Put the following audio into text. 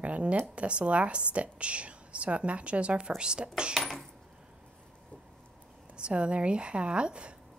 We're going to knit this last stitch so it matches our first stitch. So there you have.